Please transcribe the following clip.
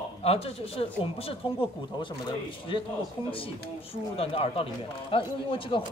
啊，这就是我们不是通过骨头什么的，直接通过空气输入到你的耳道里面。啊，因为这个。